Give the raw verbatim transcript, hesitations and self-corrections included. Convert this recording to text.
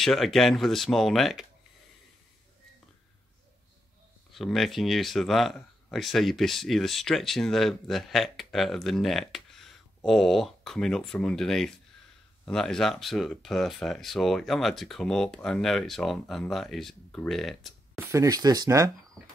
Shirt again with a small neck. So making use of that. Like I say, you'd be either stretching the, the heck out of the neck or coming up from underneath. And that is absolutely perfect. So you haven't had to come up, and now it's on, and that is great. Finish this now.